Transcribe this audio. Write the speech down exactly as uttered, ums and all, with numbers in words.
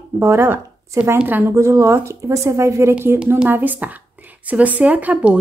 Bora lá! Você vai entrar no Good Lock e você vai vir aqui no Navistar. Se você acabou